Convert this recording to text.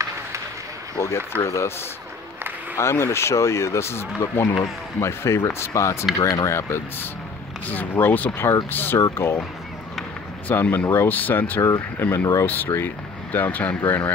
We'll get through this. I'm going to show you, this is one of my favorite spots in Grand Rapids. This is Rosa Parks Circle. It's on Monroe Center and Monroe Street, downtown Grand Rapids.